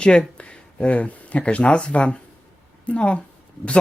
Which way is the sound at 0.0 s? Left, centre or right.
Centre.